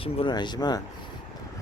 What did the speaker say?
분은 아니지만.